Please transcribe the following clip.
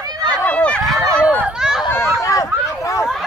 Abajo, abajo. Atrás, atrás.